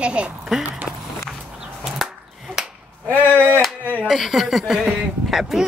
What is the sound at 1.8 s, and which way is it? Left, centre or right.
Chop, centre.